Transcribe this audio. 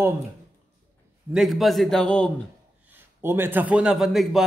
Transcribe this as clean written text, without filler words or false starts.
נגבה זה דרום. אומר צפונה ונגבה.